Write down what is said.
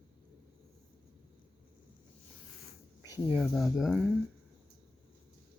피어나던.